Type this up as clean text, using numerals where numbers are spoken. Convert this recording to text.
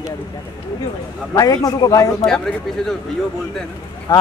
भाई एक मिनट रुको भाई, एक मिनट। कैमरे के पीछे जो वीओ बोलते हैं ना।